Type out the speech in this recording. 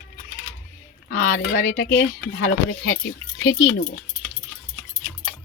আর এবার এটাকে ভালো করে ফেটিয়ে নেবো।